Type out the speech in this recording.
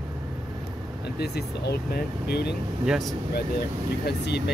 And this is the old man building. Yes. Right there. You can see.